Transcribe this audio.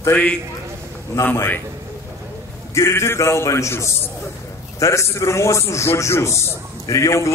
Tai namai. Girdi kalbančius, tarsi pirmuosius žodžius ir jau.